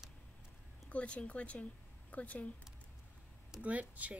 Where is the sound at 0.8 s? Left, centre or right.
Left.